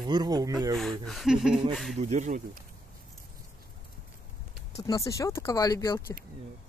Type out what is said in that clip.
Вырвал у меня его. Я думал, знаешь, буду удерживать его. Тут нас еще атаковали белки. Нет.